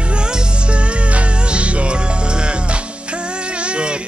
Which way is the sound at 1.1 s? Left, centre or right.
Right.